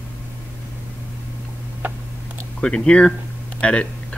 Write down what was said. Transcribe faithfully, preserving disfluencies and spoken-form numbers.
Click in here, edit.